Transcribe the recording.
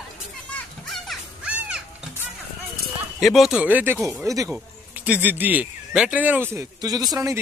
ये बहुत हो, ये देखो, ये देखो कितनी जिद्दी है. बैठने देना उसे, तुझे दूसरा नहीं.